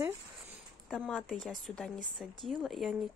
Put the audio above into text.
Томаты я сюда не садила, я не.